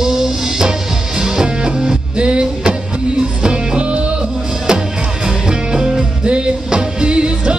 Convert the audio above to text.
Baby, please don't go. Baby, please don't.